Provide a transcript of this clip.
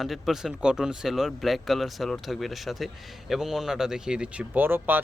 100% cotton salwar, black colour salwar থাকবে এটার সাথে। এবং ওড়নাটা দেখিয়ে দিচ্ছি, বড় 5।